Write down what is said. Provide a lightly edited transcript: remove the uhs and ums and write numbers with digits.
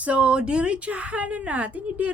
So, diretsahan na natin.